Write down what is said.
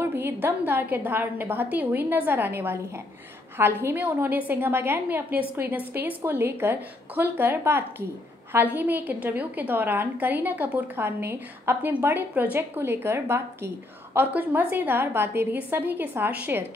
भी दमदार किरदार निभाती हुई नजर आने वाली हैं। हाल ही में उन्होंने सिंघम अगेन में अपने स्क्रीन स्पेस को लेकर खुलकर बात की। हाल ही में एक इंटरव्यू के दौरान करीना कपूर खान ने अपने बड़े प्रोजेक्ट को लेकर बात की और कुछ मजेदार बातें भी सभी के साथ शेयर की।